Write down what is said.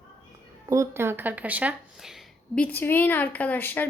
Bulut demek arkadaşlar. Between arkadaşlar.